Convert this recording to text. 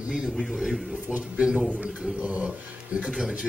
Meaning when you're able to forced to bend over in the Cook County Jail.